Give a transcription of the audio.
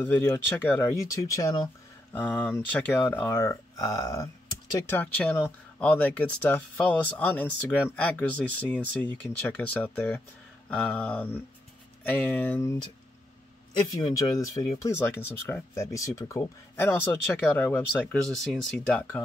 The video, check out our YouTube channel, check out our TikTok channel, all that good stuff. Follow us on Instagram at GrizzlyCNC. You can check us out there. And if you enjoy this video, please like and subscribe. That'd be super cool. And also check out our website, grizzlycnc.com.